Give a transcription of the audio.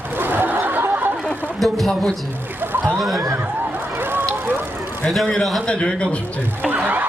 너 바보지? 당연하지. 애정이랑 한 달 여행 가고 싶지.